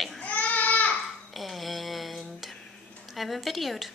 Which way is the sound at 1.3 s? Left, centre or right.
Centre.